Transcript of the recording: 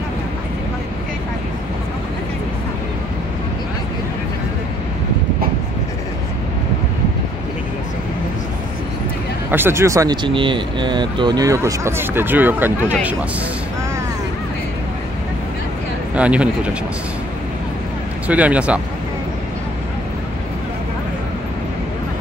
明日13日に、ニューヨークを出発して14日に到着します。日本に到着します。それでは皆さん。